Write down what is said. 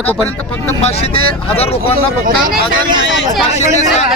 आतापर्यंत फक्त 500 ते 1000 लोकांना, फक्त 500 ते.